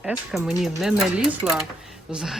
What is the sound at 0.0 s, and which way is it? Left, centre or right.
Speech, centre.